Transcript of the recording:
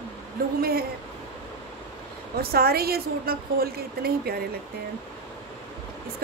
Blue में है। और सारे ये सूट ना खोल के इतने ही प्यारे लगते हैं। इसका।